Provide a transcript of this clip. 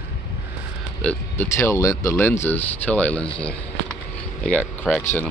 The lenses, tail light lenses, they got cracks in them.